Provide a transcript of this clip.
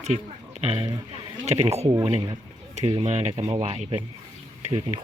ที่ จะเป็นคู่หนึ่งครับ ถือมาแล้วก็มาไหว้เพิ่น ถือเป็น